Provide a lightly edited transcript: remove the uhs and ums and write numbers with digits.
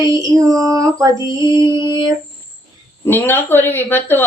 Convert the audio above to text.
قدير. നിങ്ങൾക്കൊരു വിപത്ത്.